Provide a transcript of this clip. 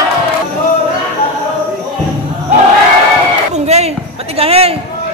Punggay, patigahe.